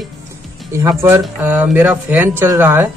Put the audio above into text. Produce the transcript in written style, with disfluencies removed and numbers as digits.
यहाँ पर मेरा फैन चल रहा है।